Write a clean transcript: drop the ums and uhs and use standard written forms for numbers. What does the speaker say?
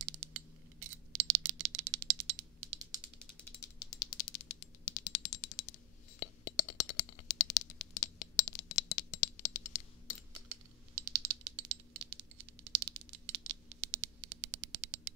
(no speech)